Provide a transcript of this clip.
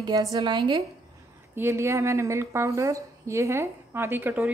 Gas जलाएंगे। ये लिया है मैंने मिल्क पाउडर, ये है आधी कटोरी।